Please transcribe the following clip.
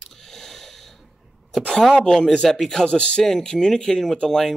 The problem is that because of sin, communicating with the